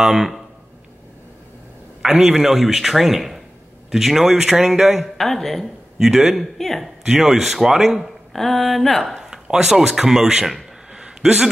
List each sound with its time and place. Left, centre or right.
0.0 s a man's voice: centre
2.0 s a man's voice: centre
5.0 s speech: centre
5.9 s a man's voice: centre
6.6 s speech: centre
7.1 s a man's voice: centre
8.3 s speech: centre
9.2 s a man's voice: centre
10.9 s a sound: centre